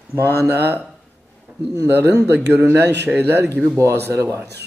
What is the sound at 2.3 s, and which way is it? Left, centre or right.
Speech, right.